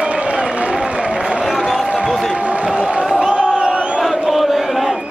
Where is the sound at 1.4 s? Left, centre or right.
Centre.